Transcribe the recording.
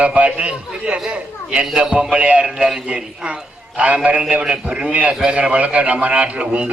பாட்டு? எந்த பொம்பளையா இருந்தாலும் சரி, தான் பிறந்த விட பெருமையா பேசுற பழக்கம் நம்ம நாட்டுல உண்டு.